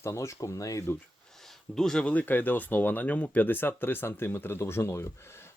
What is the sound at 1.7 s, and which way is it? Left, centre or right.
Speech, centre.